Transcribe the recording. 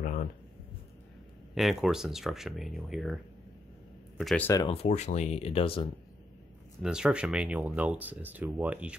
On. And of course the instruction manual here, which I said unfortunately it doesn't, the instruction manual notes as to what each